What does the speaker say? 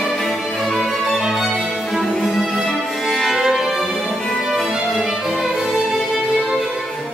(no speech)